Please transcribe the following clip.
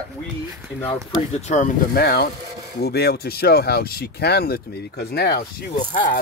We, in our predetermined amount, will be able to show how she can lift me, because now she will have.